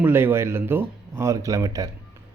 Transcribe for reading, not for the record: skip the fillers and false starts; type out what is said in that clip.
Mullai வாயிலிருந்தும் 6 kilometre.